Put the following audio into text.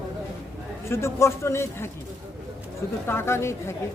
শুধু কষ্ট নিয়েই থাকি, শুধু টাকা নিয়েই থাকি।